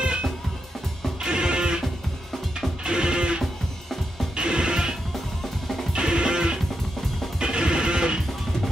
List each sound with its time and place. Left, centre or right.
1.2 s music: right
2.8 s music: right
5.9 s music: right